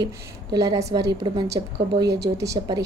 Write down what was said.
తులారాశి వారు ఇప్పుడు మనం చెప్పుకోబోయే జ్యోతిష